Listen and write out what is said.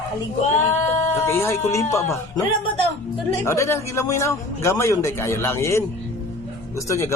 Kaligo. Nakaihay ko lipa ba, no? Ano ba daw? Tudlo. Oh, dahil gila mo yun, oh. Gamay yun, day kayo lang yun. Gusto niya.